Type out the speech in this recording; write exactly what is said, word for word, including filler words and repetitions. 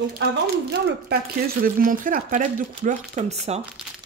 Donc avant d'ouvrir le paquet, je vais vous montrer la palette de couleurs comme ça.